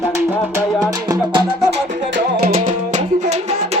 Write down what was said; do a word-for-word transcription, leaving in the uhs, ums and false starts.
ప్రయాణించ పథకమొచ్చెను. ఉచితంగా.